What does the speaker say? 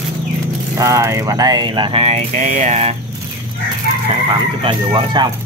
Rồi, và đây là hai cái sản phẩm chúng ta vừa quấn xong.